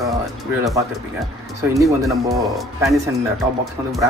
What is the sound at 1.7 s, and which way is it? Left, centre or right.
Speech, centre.